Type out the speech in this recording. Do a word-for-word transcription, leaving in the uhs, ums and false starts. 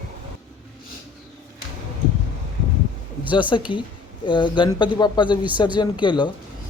जसं की गणपती बाप्पाचं विसर्जन केलं.